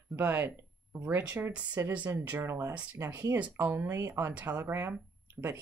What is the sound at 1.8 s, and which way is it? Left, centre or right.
Speech, right.